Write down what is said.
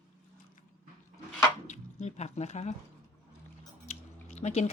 นี่ผักนะคะ มากิน